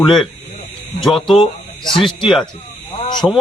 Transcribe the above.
স্কুলের যত সৃষ্টি আছে।